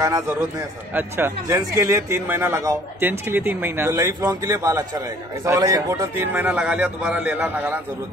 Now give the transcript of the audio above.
लगाना जरूरत नहीं है सर। अच्छा। जेंट्स के लिए 3 महीना लगाओ। जेंट्स के लिए 3 महीना। तो लाइफ लॉन्ग के लिए बाल अच्छा रहेगा। ऐसा वाला एक बोतल 3 महीना लगा लिया, दोबारा लेना लगाना जरूरत।